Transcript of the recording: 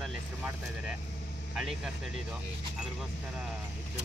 ಹೆಸರು ಮಾಡ್ತಾ ಇದ್ದಾರೆ. ಹಳ್ಳಿಕಾರ್ ತಳಿದು, ಅದ್ರಗೋಸ್ಕರ ಇದು.